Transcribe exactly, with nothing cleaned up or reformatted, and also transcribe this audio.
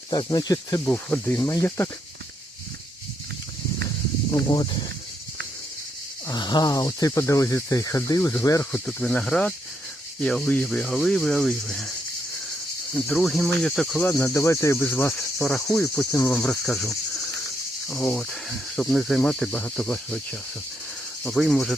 Так, значить, це був один маєток. От. Ага, оцей по дорозі цей ходив, зверху тут виноград і оливи, оливи, оливи. Другий маєток, ладно, давайте я без вас порахую, потім вам розкажу. От, щоб не займати багато вашого часу. Ви можете.